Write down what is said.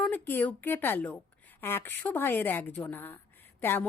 কেউকেটা লোক, 100 ভাইয়ের একজনা। তেমন।